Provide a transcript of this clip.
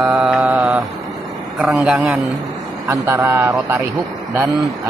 Kerenggangan antara rotary hook dan